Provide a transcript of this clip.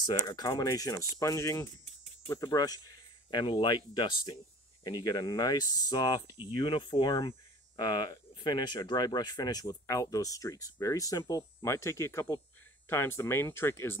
It's a combination of sponging with the brush and light dusting. And you get a nice, soft, uniform finish, a dry brush finish without those streaks. Very simple. Might take you a couple times. The main trick is